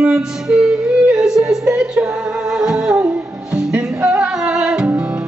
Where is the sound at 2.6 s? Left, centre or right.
Centre.